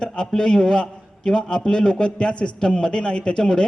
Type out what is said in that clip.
तर आपले युवा किंवा आपले लोक त्या सिस्टममध्ये नाही, त्याच्यामुळे.